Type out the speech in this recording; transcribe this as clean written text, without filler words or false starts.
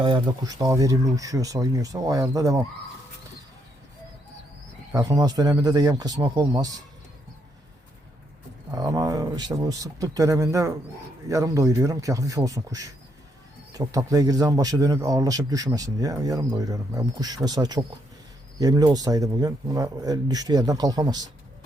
Ayarda kuş daha verimli uçuyorsa, oynuyorsa o ayarda devam. Performans döneminde de yem kısmak olmaz. Ama işte bu sıklık döneminde yarım doyuruyorum ki hafif olsun kuş. Çok taklaya girdiği zaman başı dönüp ağırlaşıp düşmesin diye yarım doyuruyorum. Yani bu kuş mesela çok yemli olsaydı bugün buna düştüğü yerden kalkamaz.